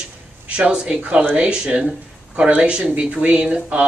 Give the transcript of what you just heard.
shows a correlation between